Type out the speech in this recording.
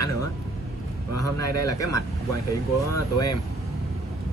Nữa. Và hôm nay đây là cái mạch hoàn thiện của tụi em.